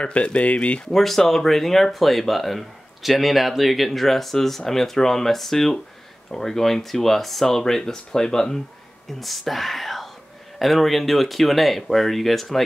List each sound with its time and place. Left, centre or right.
0.0 s speech: left
0.9 s speech: centre
9.2 s speech: centre